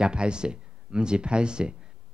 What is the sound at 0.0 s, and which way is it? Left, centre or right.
Speech, centre.